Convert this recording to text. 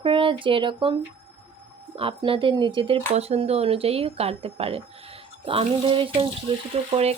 আপনারা যেরকম আপনাদের নিজেদের পছন্দ অনুযায়ী কাটতে পারেন। তো আমি ভেবেছিলাম ছোটো ছোটো করে।